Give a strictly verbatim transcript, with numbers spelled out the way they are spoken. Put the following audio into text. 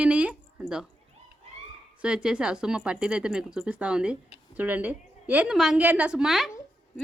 అదో. సో వచ్చేసి అసుమ్మ పట్టీలు అయితే మీకు చూపిస్తూ ఉంది చూడండి. ఏంది మంగేంది అసుమ్మ?